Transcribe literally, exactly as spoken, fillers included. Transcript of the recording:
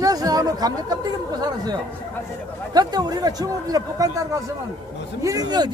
그래서 하면 감자 껍데기 먹고 살았어요. 그때 우리가 중국이나 북한 따라갔으면 이런 게.